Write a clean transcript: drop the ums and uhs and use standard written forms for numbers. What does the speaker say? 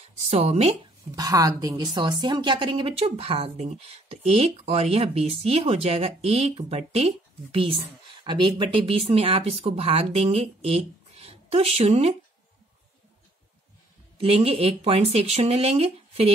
100 में भाग देंगे। 100 से हम क्या करेंगे बच्चों, भाग देंगे। तो 1 और यह 20, ये हो जाएगा 1/20। अब 1/20 में आप इसको भाग देंगे 1 तो शून्य लेंगे, 1 पॉइंट से 1 शून्य लेंगे, फिर।